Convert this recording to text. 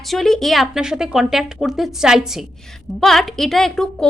Actually এ আপনার সাথে contact করতে চাইছে, বাট এটা একটু।